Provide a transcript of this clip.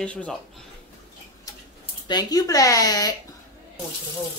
Finished result. Thank you, Black.